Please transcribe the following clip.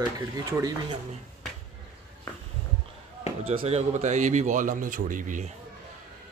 खिड़की छोड़ी हुई है हमने, और जैसा कि आपको बताया ये भी वॉल हमने छोड़ी हुई है।